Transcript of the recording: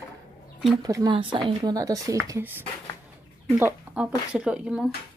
Mau bermasak ya, tak resiki, guys. Untuk apa jeruk iki mau.